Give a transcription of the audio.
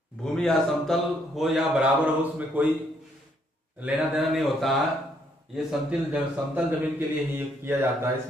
भूमि या समतल हो या बराबर हो, उसमें कोई लेना देना नहीं होता है। ये समतल जमीन के लिए ही किया जाता है।